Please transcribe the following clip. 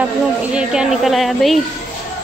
आप लोग ये क्या निकल आया भाई?